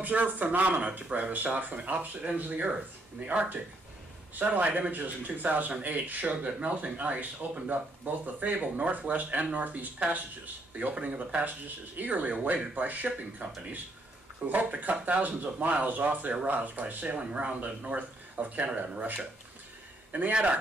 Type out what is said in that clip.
Observe phenomena to drive us out from the opposite ends of the earth. In the Arctic, satellite images in 2008 showed that melting ice opened up both the fabled Northwest and Northeast passages. The opening of the passages is eagerly awaited by shipping companies who hope to cut thousands of miles off their routes by sailing round the north of Canada and Russia. In the Antarctic,